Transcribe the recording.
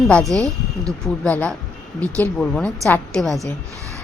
বাজে দুপুরবেলা, বিকেল বলবো না, 4টে বাজে।